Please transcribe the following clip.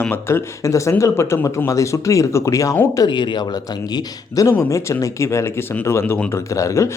மக்கள் இந்த செங்கல்பட்டு மற்றும் அதை சுற்றி இருக்கக்கூடிய அவுட்டர் ஏரியாவில் தங்கி தினமுமே சென்னைக்கு வேலைக்கு சென்று வந்து கொண்டிருக்கிறார்கள்.